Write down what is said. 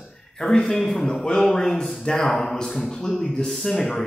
Everything from the oil rings down was completely disintegrated.